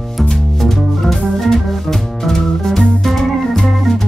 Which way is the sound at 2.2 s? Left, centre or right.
Centre.